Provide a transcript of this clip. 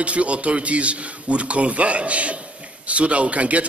Authorities would converge so that we can get